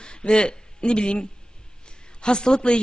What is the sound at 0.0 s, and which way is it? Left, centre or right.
A man's voice, left.